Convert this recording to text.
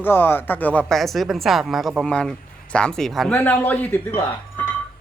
ก็ถ้าเกิดว่าแปะซื้อเป็นซากมาก็ประมาณ3-4 พัน ผมแนะนำ120ดีกว่า